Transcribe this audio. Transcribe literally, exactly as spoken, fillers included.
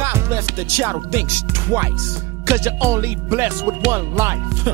God bless the child who thinks twice. Cause you're only blessed with one life.